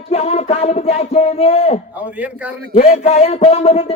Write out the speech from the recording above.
ಅವನ ಕಾಲು ಬಿದ್ದು ಯಾಕೆ ಕೇಳಿದಿ? ಹೌದ್, ಏನ್ ಕಾರಣ? ಏನ್ ಕೊಳಂಬದಿದ್ದ?